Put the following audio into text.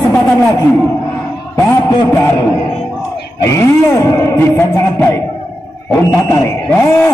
Kesempatan lagi. Babe baru. Iyo, defense sangat baik. Umpan tarik. Oh.